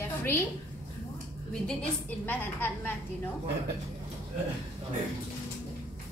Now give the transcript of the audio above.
Jeffrey, we did this in math and add math, you know.